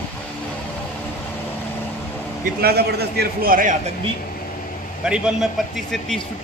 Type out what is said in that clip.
कितना ज़बरदस्त air flow आ रहा है यहाँ तक भी, करीबन मैं 25 से 30 फीट।